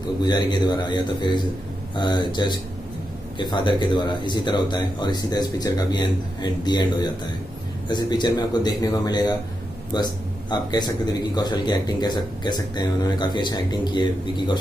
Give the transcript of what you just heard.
पुजारी के द्वारा या तो फिर चर्च के फादर के द्वारा, इसी तरह होता है। और इसी तरह इस पिक्चर का भी and the end हो जाता है। ऐसे पिक्चर में आपको देखने को मिलेगा, बस आप कह सकते थे विकी कौशल की एक्टिंग कह सकते हैं, उन्होंने काफ़ी अच्छा एक्टिंग की है विकी कौशल।